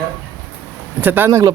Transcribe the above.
Sa tanang.